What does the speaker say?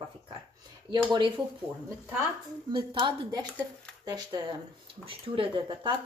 Vai ficar. E agora eu vou pôr metade desta mistura da batata.